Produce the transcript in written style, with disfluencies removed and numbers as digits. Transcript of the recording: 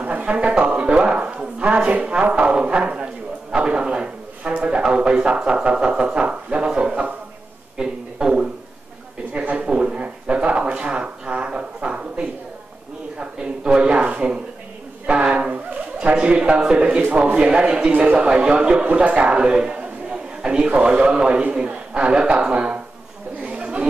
ท่านก็ตอบอีกไปว่าผ้าเช็ดเท้าเก่าของท่าน เอาไปทำอะไร ท่านก็จะเอาไปสับสับสับสับสับสับแล้วผสมกับ เป็นปูน เป็นคล้ายๆปูนนะฮะแล้วก็เอามาฉาบทากับฝากุฏิ นี่ครับเป็นตัวอย่างแห่ง การใช้ชีวิตตามเศรษฐกิจพอเพียงได้จริงๆในสมัยย้อนยุคพุทธกาลเลย อันนี้ขอย้อนรอยนิดนึงแล้วกลับมา